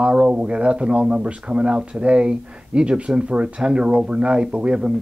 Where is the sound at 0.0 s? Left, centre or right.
Right.